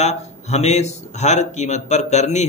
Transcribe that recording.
हमें हर कीमत पर करनी।